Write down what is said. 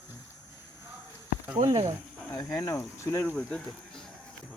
কোন জায়গায়? হ্যাঁ, না, চুলের উপরে তো।